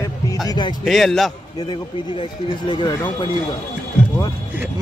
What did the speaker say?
PG का experience. अल्लाह, ये देखो पीजी का एक्सपीरियंस लेके बैठा हूँ पनीर का। और।